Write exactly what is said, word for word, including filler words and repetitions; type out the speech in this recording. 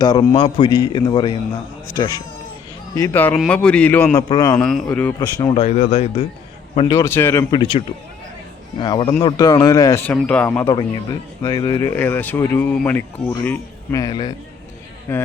ധർമ്മപുരി എന്ന് പറയുന്ന സ്റ്റേഷൻ. ഈ ധർമ്മപുരിയിൽ വന്നപ്പോഴാണ് ഒരു പ്രശ്നമുണ്ടായത്. അതായത് വണ്ടി കുറച്ച് നേരം പിടിച്ചിട്ടു. അവിടെ നിന്ന് തൊട്ടാണ് ലേശം ഡ്രാമ തുടങ്ങിയത്. അതായത് ഒരു ഏകദേശം ഒരു മണിക്കൂറിൽ മേലെ.